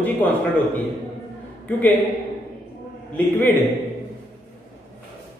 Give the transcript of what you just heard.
Constant होती है, क्योंकि लिक्विड।